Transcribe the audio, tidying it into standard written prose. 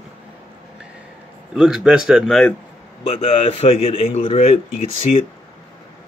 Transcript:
It looks best at night, but if I get angled right, you can see it.